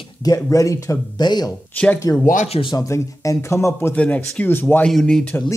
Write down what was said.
Get ready to bail. Check your watch or something and come up with an excuse why you need to leave.